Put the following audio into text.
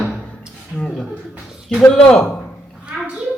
কি বললো?